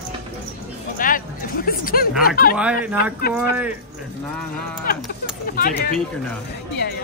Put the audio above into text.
Well, that was not quite, not quite. Not. You take a peek or no? Yeah.